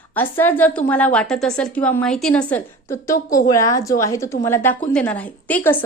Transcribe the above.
असं जर तुम्हाला वाटत असेल किंवा माहिती नसेल तर तो कोहळा जो आहे तो तुम्हाला दाखवून देणार आहे. ते कसं?